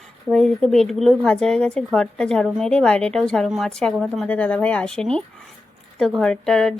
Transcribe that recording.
এবার এদিকে বেডগুলোই ভাজা হয়ে গেছে, ঘরটা ঝাড়ু মেরে বাইরেটাও ঝাড়ু মারছে, এখনও তোমাদের দাদাভাই আসেনি। তো ঘরটা।